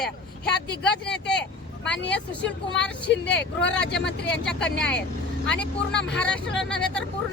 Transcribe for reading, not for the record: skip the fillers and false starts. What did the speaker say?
ह्या दिग्गज नेते माननीय सुशील कुमार शिंदे, गृहराज्यमंत्री यांच्या कन्या आहेत आणि पूर्ण महाराष्ट्र नव्हे तर पूर्ण.